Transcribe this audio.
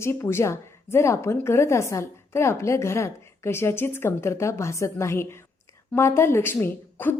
पूजा जर आपण करत असाल तर आपल्या घरात कशाचीच कमतरता भासत नाही. माता लक्ष्मी खुद्द.